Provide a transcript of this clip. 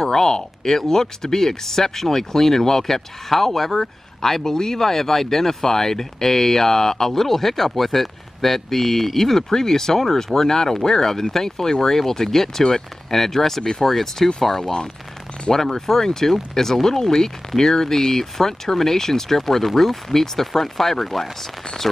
Overall, it looks to be exceptionally clean and well kept. However, I believe I have identified a little hiccup with it that even the previous owners were not aware of, and thankfully we're able to get to it and address it before it gets too far along. What I'm referring to is a little leak near the front termination strip where the roof meets the front fiberglass. So